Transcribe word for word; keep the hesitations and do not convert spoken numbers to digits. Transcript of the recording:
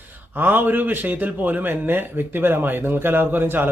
ആ ഒരു വിഷയത്തിൽ പോലും എന്നെ വ്യക്തിപരമായി, നിങ്ങൾക്ക് എല്ലാവർക്കും അറിയാം, ചാല.